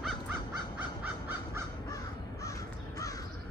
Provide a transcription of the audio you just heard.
(no speech)